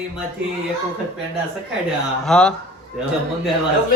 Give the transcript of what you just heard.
માંથી એક વખત પેંડા સખાડ્યા. હા. તે હવે મંગાવ્યા.